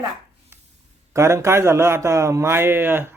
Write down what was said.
कारण काय झालं आता माय.